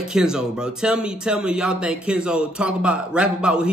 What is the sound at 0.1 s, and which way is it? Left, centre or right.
A man's voice, centre.